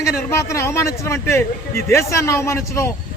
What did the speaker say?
నిర్మాతను అవమానించడం అంటే ఈ దేశాన్ని అవమానించడం.